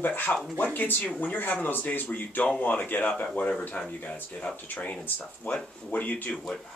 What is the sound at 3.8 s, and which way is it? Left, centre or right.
Speech, centre.